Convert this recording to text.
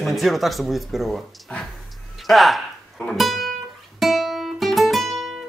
Монтирую так, что будет впервые.